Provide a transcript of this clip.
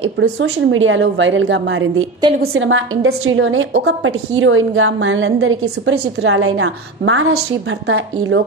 ఇప్పుడు సోషల్ మీడియాలో వైరల్ గా మారింది. తెలుగు సినిమా ఇండస్ట్రీలోనే ఒకప్పటి హీరోయిన్ గా మనందరికీ సుపరిచితురాలైన మాలాశ్రీ భర్త ఈ